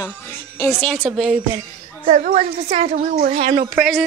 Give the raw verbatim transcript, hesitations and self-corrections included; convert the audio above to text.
And Santa very better. Because if it wasn't for Santa, we wouldn't have no presents.